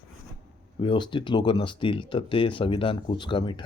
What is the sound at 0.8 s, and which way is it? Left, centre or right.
Speech, centre.